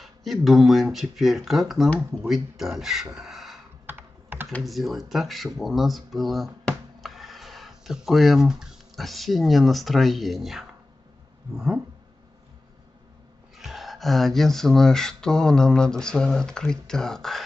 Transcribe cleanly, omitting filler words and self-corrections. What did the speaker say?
И думаем теперь, как нам быть дальше. Как сделать так, чтобы у нас было такое осеннее настроение. Угу. Единственное, что нам надо с вами открыть так.